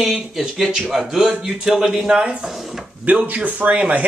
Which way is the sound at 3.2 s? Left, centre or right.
Right.